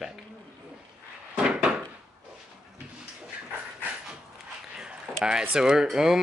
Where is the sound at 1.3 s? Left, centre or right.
Centre.